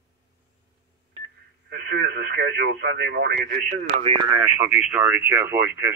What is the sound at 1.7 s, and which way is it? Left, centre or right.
Speech, right.